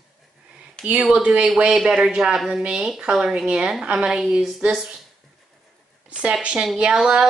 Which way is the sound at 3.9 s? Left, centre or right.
Right.